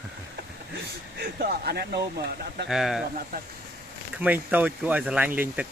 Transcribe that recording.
អាអ្នកនោមដាក់ទឹកដាក់ទឹក ក្មេងតូចគួរឲ្យស្រឡាញ់លេងទឹក។